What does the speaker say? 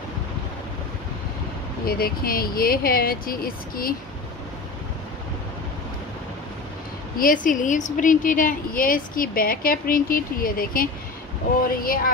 ये देखें, ये है जी इसकी, ये स्लीव्स प्रिंटेड है, ये इसकी बैक है प्रिंटेड, ये देखें। और ये।